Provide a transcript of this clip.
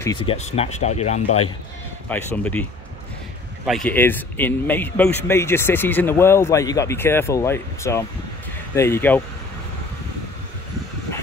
To get snatched out your hand by somebody, like it is in most major cities in the world. Like, you got to be careful, like, so there you go.